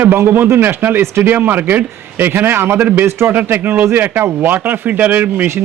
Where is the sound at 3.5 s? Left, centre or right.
Right.